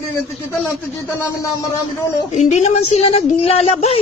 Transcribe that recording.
Nakikita namin na marami doon, oh. Hindi naman sila naglalaba.